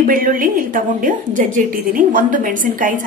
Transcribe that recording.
ಬೆಳ್ಳುಳ್ಳಿ ಇಲ್ಲಿ ತಗೊಂಡು ಜಜ್ಜಿ ಇಟ್ಟಿದ್ದೀನಿ. ಒಂದು ಮೆಣಸಿನಕಾಯಿ.